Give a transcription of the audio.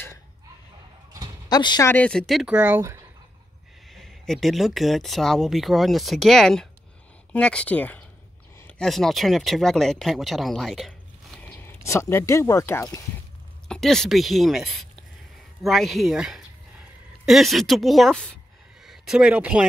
Upshot is it did grow. It did look good, so I will be growing this again next year as an alternative to regular eggplant, which I don't like. Something that did work out. This behemoth right here is a dwarf tomato plant.